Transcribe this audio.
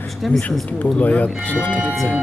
מישהו תיפול לו היד בסוף תראה.